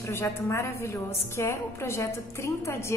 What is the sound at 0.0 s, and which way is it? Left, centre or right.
A woman's voice, left.